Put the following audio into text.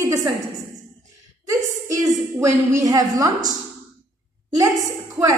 The sentences. This is when we have lunch. Let's.